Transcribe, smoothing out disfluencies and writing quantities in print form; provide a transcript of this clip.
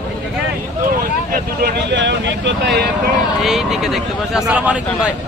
এই দিকে দেখতে পাচ্ছি। আসসালামু আলাইকুম ভাই।